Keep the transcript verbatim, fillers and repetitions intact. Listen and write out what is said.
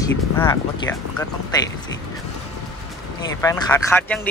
ชิดมากเมื่อกี้มันก็ต้องเตะสิ นี่แป้นคัดคัดยัง